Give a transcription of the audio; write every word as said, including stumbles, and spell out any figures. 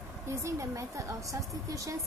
Using the method of substitution.